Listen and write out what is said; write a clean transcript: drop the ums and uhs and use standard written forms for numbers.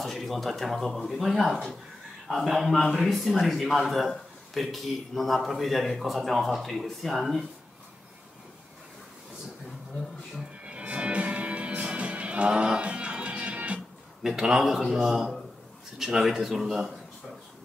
Ci ricontattiamo dopo anche con gli altri. Abbiamo una brevissima reel di MALD per chi non ha proprio idea di che cosa abbiamo fatto in questi anni. Ah, metto l'audio se ce l'avete sul.